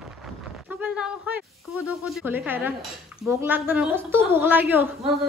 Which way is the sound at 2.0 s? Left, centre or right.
Centre.